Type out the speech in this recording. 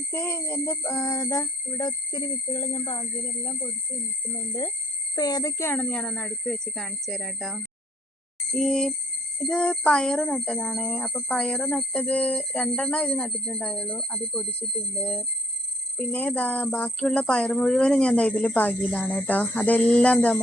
എന്റെ ഇതാ ഇവിടെ ഒത്തിരി വിത്തുകൾ ഞാൻ പാകിയതെല്ലാം പൊടിച്ച് നിൽക്കുന്നുണ്ട്. അപ്പോൾ ഏതൊക്കെയാണെന്ന് ഞാനൊന്ന് അടുത്ത് വെച്ച് കാണിച്ചു തരാം കേട്ടോ. ഇത് പയറ് നട്ടതാണ്. അപ്പോൾ പയറ് നട്ടത് രണ്ടെണ്ണം ഇത് നട്ടിട്ടുണ്ടായുള്ളൂ, അത് പൊടിച്ചിട്ടുണ്ട്. പിന്നെ ബാക്കിയുള്ള പയർ മുഴുവനും ഞാൻ ഇതിൽ പാകിയതാണ് കേട്ടോ. അതെല്ലാം ദാ.